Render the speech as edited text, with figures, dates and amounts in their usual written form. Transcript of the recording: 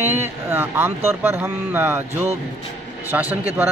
आमतौर पर हम जो शासन के द्वारा।